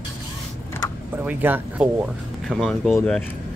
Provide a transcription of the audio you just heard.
What do we got? 4. Come on, Gold Rush.